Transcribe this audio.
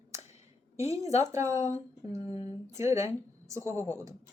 І завтра цілий день сухого голоду.